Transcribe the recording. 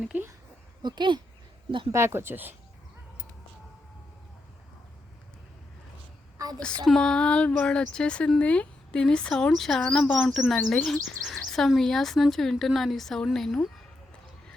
Okay, back వచ్చేసి small bird వచ్చేసింది. దీని సౌండ్ చాలా బాగుంటుందండి. సమ్ ఇయర్స్ నుంచి వింటున్నాను ఈ సౌండ్ నేను.